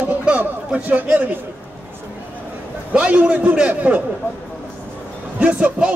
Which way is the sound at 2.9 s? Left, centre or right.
Right.